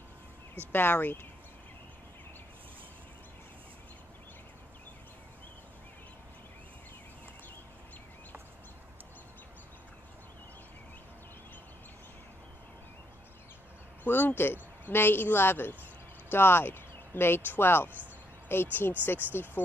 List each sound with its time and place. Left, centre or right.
0.6 s speech: left
14.0 s speech: left